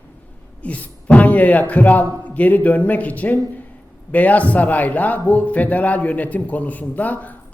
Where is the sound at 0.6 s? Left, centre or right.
Left.